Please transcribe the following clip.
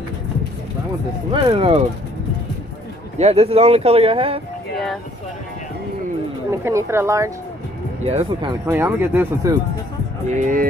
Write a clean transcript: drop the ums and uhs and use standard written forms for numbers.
I want the sweater though. Yeah, this is the only color you have? Yeah. Can you fit a large? Yeah, this one kind of clean. I'm gonna get this one too. Yeah.